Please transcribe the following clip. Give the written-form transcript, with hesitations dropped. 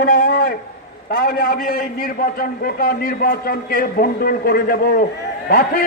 হয়, তাহলে আমি এই নির্বাচন, গোটা নির্বাচনকে ভণ্ডুল করে দেব, বাতিল।